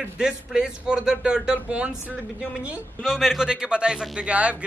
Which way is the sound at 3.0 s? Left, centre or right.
Centre.